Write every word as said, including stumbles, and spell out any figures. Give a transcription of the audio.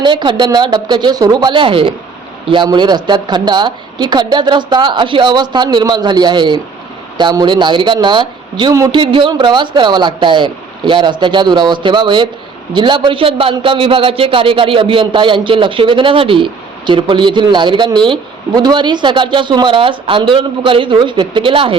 खड्ड्यांना डबक्याचे स्वरूप आले आहे. यामुळे रस्त्यात खड्डा की खड्ड्यात रस्ता अशी अवस्था निर्माण झाली आहे. त्यामुळे नागरिकांना जीव मुठीत घेऊन प्रवास करावा लागत आहे. या रस्त्याच्या दुरावस्थेबाबत जिल्हा परिषद बांधकाम विभागाचे कार्यकारी अभियंता यांचे लक्ष वेधण्यासाठी चिरपल्ली येथील नागरिकांनी बुधवारी सकाळच्या सुमारास आंदोलन पुकारीत रोष व्यक्त केला आहे.